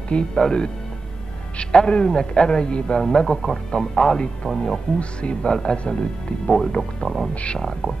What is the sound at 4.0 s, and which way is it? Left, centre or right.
Speech, left.